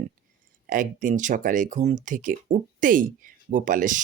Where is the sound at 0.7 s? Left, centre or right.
Right.